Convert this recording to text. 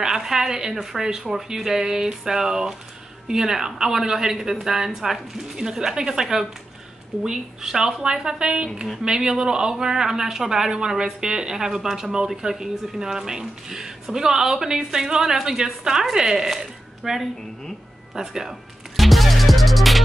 I've had it in the fridge for a few days, so you know, I want to go ahead and get this done so I can, you know, because I think it's like a week shelf life, I think. Maybe a little over. I'm not sure, but I didn't want to risk it and have a bunch of moldy cookies, if you know what I mean. So we're gonna open these things on up and get started. Ready? Let's go.